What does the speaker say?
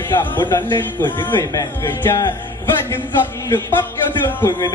Cảm muốn nói lên của những người mẹ, người cha và những giọt nước mắt yêu thương của người mẹ.